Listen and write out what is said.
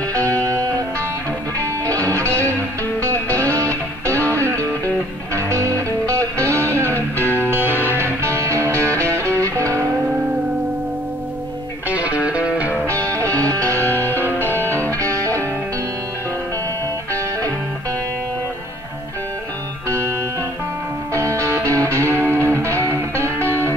(no speech)